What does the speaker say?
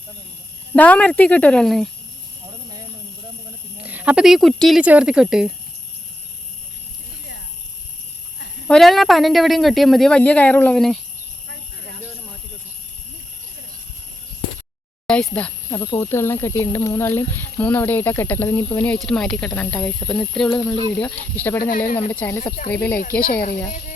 ദാ മരത്തി കെട്ട് ഒരാളിനെ. അപ്പം ഈ കുറ്റിയിൽ ചേർത്ത് കെട്ട്. ഒരാളിനെ പനന്റെ എവിടെയും കെട്ടിയാൽ മതി, വലിയ കയറുള്ളവനെ. ഗൈസ് ദാ അപ്പോൾ പോത്തുകളെല്ലാം കെട്ടിയിട്ടുണ്ട്. മൂന്നാളിനെയും മൂന്നവിടെയായിട്ടാണ് കെട്ടേണ്ടത്. ഇനിയിപ്പോൾ ഇവനെ വെച്ചിട്ട് മാറ്റി കെട്ടണം കേട്ടോ ഗൈസ്. അപ്പോൾ ഇത്രയേ ഉള്ളൂ നമ്മുടെ വീഡിയോ. ഇഷ്ടപ്പെടുന്ന എല്ലാവരും നമ്മുടെ ചാനൽ സബ്സ്ക്രൈബ് ചെയ്യുക, ലൈക്ക് ചെയ്യുക, ഷെയർ ചെയ്യുക.